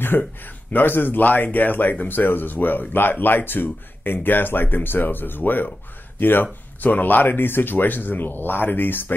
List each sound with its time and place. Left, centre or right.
0.7 s speech: left